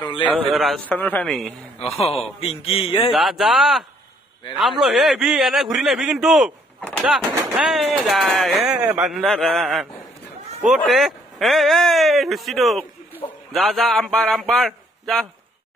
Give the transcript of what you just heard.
ৰাজস্থানৰ ফেনি। পিংকি। যা যা, আমলো হে আহিবি, এনে ঘূৰি নাহিবি কিন্তু। যা, এই যা, এ বান্দাৰান ক'তে? এই ধৰছি তোক। যা যা, আম্পাৰ আম্পাৰ যা।